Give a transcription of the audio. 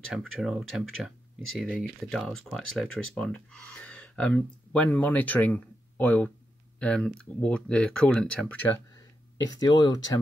Temperature and oil temperature. You see the dial's quite slow to respond. When monitoring oil, the coolant temperature, if the oil